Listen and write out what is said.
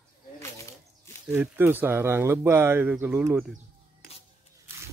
Itu sarang lebah itu, kelulut itu.